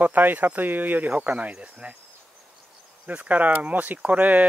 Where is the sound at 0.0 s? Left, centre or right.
Right.